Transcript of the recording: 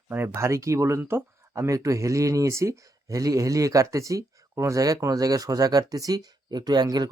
মানে ভারী কি বলুন তো, আমি একটু হেলিয়ে নিয়েছি, হেলিয়ে কাটতেছি, কোনো জায়গায় কোনো জায়গায় সোজা কাটতেছি, একটু অ্যাঙ্গেল।